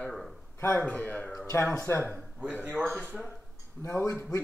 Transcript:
Cairo. K-I-R-O. Channel 7. With the orchestra? No, we